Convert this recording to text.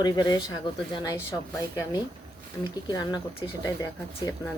পরিবারে স্বাগত জানাই সবাইকে। আমি কি কি রান্না করছি সেটাই দেখাচ্ছি আপনাদের।